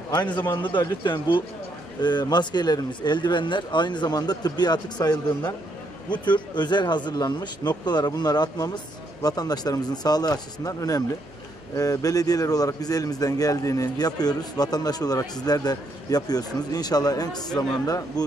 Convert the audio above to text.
Aynı zamanda da lütfen bu maskelerimiz, eldivenler aynı zamanda tıbbi atık sayıldığından bu tür özel hazırlanmış noktalara bunları atmamız vatandaşlarımızın sağlığı açısından önemli. Belediyeler olarak biz elimizden geldiğini yapıyoruz. Vatandaş olarak sizler de yapıyorsunuz. İnşallah en kısa zamanda bu